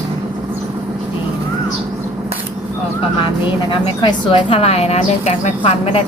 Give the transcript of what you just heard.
นี่นะ ก็ประมาณนี้นะคะ ไม่ค่อยสวยเท่าไหร่นะเนื่องจากแม่ควันไม่ได้